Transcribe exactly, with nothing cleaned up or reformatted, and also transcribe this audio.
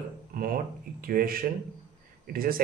Mode equation. It is a.